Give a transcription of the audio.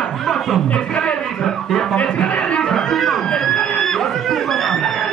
Etikali Elisa. Etikali Elisa. Etikali Elisa.